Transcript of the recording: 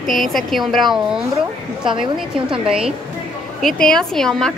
Tem esse aqui ombro a ombro, tá bem bonitinho também. E tem assim, ó, uma